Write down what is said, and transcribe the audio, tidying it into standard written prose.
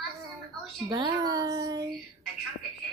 Bye!